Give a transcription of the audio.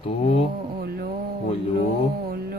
Ulo, Ulo. Ulo.